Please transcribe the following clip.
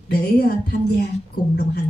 Để tham gia cùng đồng hành.